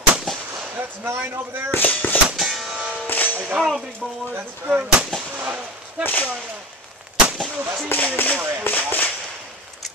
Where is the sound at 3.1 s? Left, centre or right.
Left.